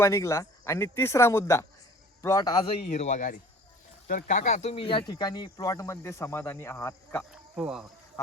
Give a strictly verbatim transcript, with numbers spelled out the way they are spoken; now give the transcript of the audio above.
निघला. आणि तिसरा मुद्दा, प्लॉट आजही हिरवागारी. तर काका, तुम्ही या ठिकाणी प्लॉटमध्ये समाधानी आहात का? हो.